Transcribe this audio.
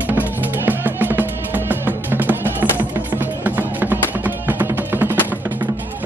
(no speech)